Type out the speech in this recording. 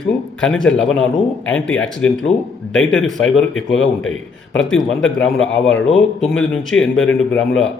ఖనిజ లవణాలు, యాంటీ ఆక్సిడెంట్లు, డైటరీ ఫైబర్ ఎక్కువగా ఉంటాయి. ప్రతి 100 గ్రాముల ఆవాలలో 9 నుంచి 82 గ్రాముల.